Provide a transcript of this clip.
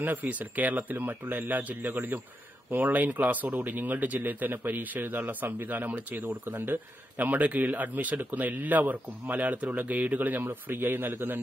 ഫീസിൽ കേരളത്തിലും മറ്റുള്ള എല്ലാ ജില്ലകളിലും ഓൺലൈൻ ക്ലാസ്സോടുകൂടി നിങ്ങളുടെ ജില്ലയിൽ തന്നെ പരീക്ഷ എഴുതാനുള്ള സംവിധാനം നമ്മൾ ചെയ്തു കൊടുക്കുന്നുണ്ട്. നമ്മുടെ കീഴിൽ അഡ്മിഷൻ എടുക്കുന്ന എല്ലാവർക്കും മലയാളത്തിലുള്ള ഗൈഡുകൾ നമ്മൾ ഫ്രീ ആയി നൽകുന്നുണ്ട്.